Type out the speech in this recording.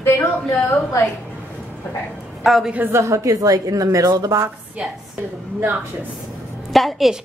They don't know, like, okay. Oh, because the hook is in the middle of the box? Yes. It is obnoxious. That is